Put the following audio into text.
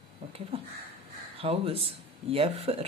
ஓகேவா? How is F